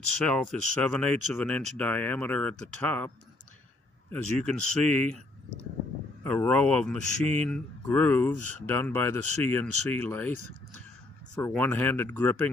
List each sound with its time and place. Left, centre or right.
0.2 s speech: centre
4.1 s speech: centre
6.2 s speech: centre
11.3 s speech: centre